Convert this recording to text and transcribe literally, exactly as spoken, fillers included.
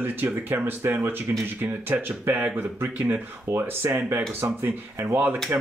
Of the camera stand, what you can do is you can attach a bag with a brick in it or a sandbag or something, and while the camera